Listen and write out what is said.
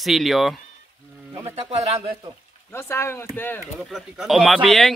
Silio. No me está cuadrando esto. No saben ustedes. O más bien.